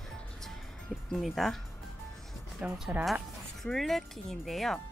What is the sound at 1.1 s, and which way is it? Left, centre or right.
Speech, centre.